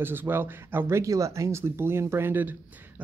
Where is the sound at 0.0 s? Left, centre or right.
Right.